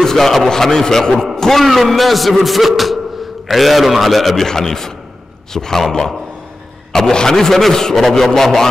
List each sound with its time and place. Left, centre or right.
0.0 s a man's voice: centre
1.6 s a man's voice: centre